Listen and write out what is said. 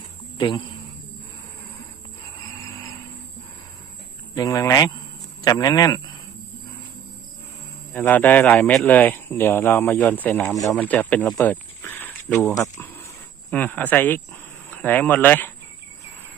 ดึง ดึงแรงๆ จับแน่นๆ เราได้หลายเม็ดเลย เดี๋ยวเรามาโยนใส่น้ำเดี๋ยวมันจะเป็นระเบิด ดูครับ เอาใส่อีกใส่หมดเลย